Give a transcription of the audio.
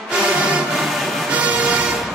(no speech)